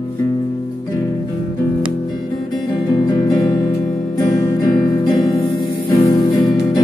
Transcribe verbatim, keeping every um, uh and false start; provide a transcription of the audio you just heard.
(no speech)